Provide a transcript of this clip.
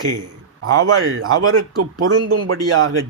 அவள் அவருக்கு பொருந்தும்படியாக.